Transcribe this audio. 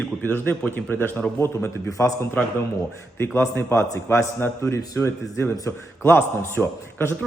Підожди, потім прийдеш на роботу, ми тобі fast контракт дамо. Ти класний пацик, Вась в натурі, все, ти зробимо, все. Класно, все. Каже,